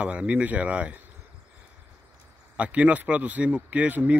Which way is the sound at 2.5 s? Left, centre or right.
Centre.